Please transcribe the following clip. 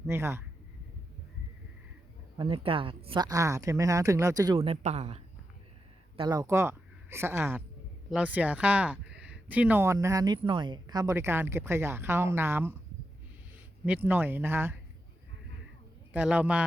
นี่ค่ะ บรรยากาศสะอาดเห็นไหมคะ ถึงเราจะอยู่ในป่า แต่เราก็สะอาด เราเสียค่าที่นอนนะคะ นิดหน่อย ค่าบริการเก็บขยะค่าห้องน้ำนิดหน่อยนะคะ แต่เรามา